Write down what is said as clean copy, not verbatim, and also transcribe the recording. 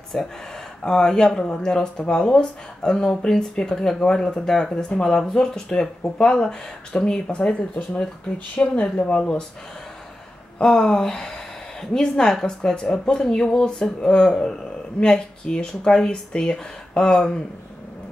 Я брала для роста волос, но, в принципе, как я говорила тогда, когда снимала обзор, то, что я покупала, что мне посоветовали, то, что она как лечебная для волос. Не знаю, как сказать, после нее волосы мягкие, шелковистые.